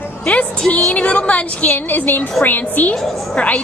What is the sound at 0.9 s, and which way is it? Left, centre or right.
A woman's voice, left.